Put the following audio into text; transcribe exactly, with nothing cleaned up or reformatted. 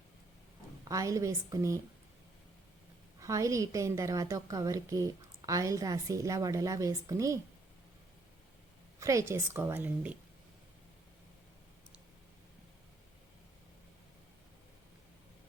Oil వేసుకుని, oil heat అయిన తర్వాత ఒక కవర్కి ఆయిల్ రాసి ఇలా వడలా వేసుకుని ఫ్రై చేసుకోవాలండి.